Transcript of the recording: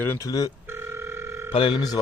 Görüntülü panelimiz var.